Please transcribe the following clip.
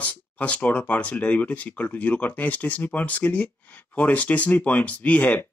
First order partial derivatives equal to zero करते हैं stationery points के लिए। For stationary points we have.